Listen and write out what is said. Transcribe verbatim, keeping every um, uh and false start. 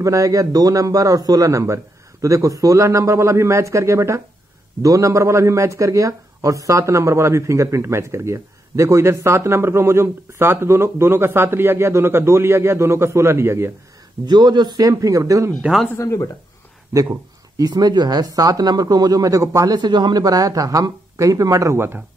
बनाया गया, दो नंबर और सोलह नंबर। तो देखो सोलह नंबर वाला भी मैच कर गया बेटा, दो नंबर वाला भी मैच कर गया और सात नंबर वाला भी फिंगरप्रिंट मैच कर गया। देखो इधर सात नंबर क्रोमोजोम, सात दोनों दोनों का सात लिया गया, दोनों का दो लिया गया, दोनों का सोलह लिया गया। जो जो सेम फिंगर, देखो ध्यान से समझो बेटा, देखो इसमें जो है सात नंबर क्रोमोजोम है। देखो पहले से जो हमने बनाया था, हम कहीं पे मर्डर हुआ था।